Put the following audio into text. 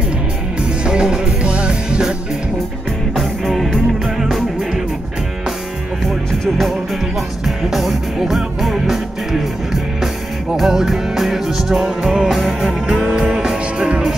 So there's blackjack and poker and the roulette wheel. A fortunes are won and lost, won every deal. All you need's a strong heart and a nerve of steel.